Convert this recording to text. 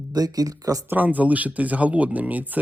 Декілька стран залишитись голодними, і це.